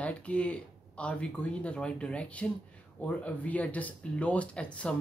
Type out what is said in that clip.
That कि are we going in the right direction or we are just lost at some.